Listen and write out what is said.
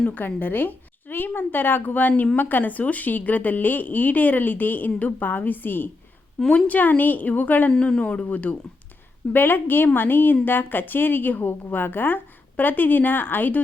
ಕಂಡರೆ ಶ್ರೀಮಂತರಾಗುವ ನಿಮ್ಮ ಕನಸು ಶೀಘ್ರದಲ್ಲೇ ಈಡೇರಲಿದೆ ಎಂದು ಭಾವಿಸಿ. ಮುಂಜಾನೆ ಇವುಗಳನ್ನು ನೋಡುವುದು. ಬೆಳಗ್ಗೆ ಮನೆಯಿಂದ ಕಚೇರಿಗೆ ಹೋಗುವಾಗ ಪ್ರತಿದಿನ 5.